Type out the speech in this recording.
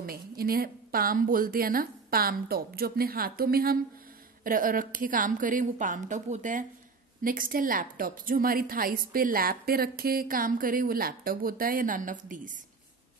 में, इन्हें पाम बोलते हैं ना, पाम टॉप, जो अपने हाथों में हम रखे काम करें वो पाम टॉप होता है। नेक्स्ट है लैपटॉप, जो हमारी थाइस पे लैप पे रखे काम करें वो लैपटॉप होता है, या none of these.